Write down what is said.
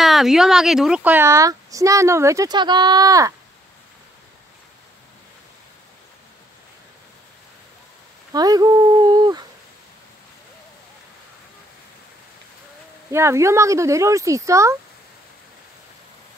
위험하게 노를 거야. 신아, 너 왜 쫓아가? 아이고. 야, 위험하게 너 내려올 수 있어?